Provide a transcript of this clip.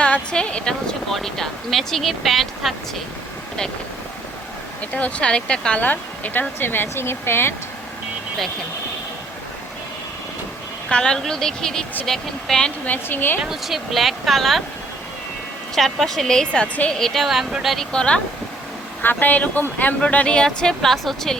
আছে। এটা হচ্ছে বডিটা, ম্যাচিং এ প্যান্ট থাকছে। দেখেন, এটা হচ্ছে আরেকটা কালার, এটা হচ্ছে ম্যাচিং এ প্যান্ট। দেখেন, কালারগুলো দেখিয়ে দিচ্ছি। দেখেন, প্যান্ট ম্যাচিং এ, এটা হচ্ছে ব্ল্যাক কালার, চারপাশে লেস আছে, এটাও এমব্রয়ডারি করা, হাতায় এরকম এমব্রয়ডারি আছে, প্লাস হচ্ছে।